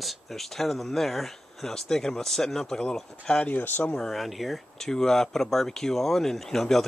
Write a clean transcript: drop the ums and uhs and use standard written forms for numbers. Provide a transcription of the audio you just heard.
There's 10 of them there. And I was thinking about setting up like a little patio somewhere around here to put a barbecue on and, you know, be able to